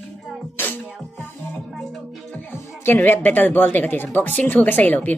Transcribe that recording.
Ken rap battle bol te kati, boxing thu kasei lou pi.